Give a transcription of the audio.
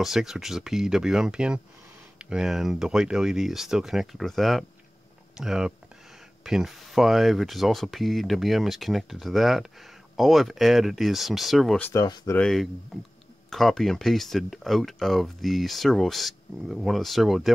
6, which is a PWM pin, and the white LED is still connected with that. Pin 5, which is also PWM, is connected to that. All I've added is some servo stuff that I copy and pasted out of the servo, one of the servo demo.